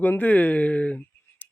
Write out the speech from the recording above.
வந்து.